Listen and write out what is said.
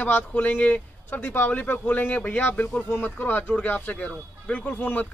बाद खोलेंगे सर, दीपावली पे खोलेंगे। भैया आप बिल्कुल फ़ोन मत करो, हाथ जोड़ के आपसे कह रहा हूँ, बिल्कुल फ़ोन मत।